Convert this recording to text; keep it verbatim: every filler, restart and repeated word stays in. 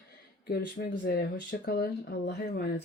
Görüşmek üzere. Hoşça kalın. Allah'a emanet.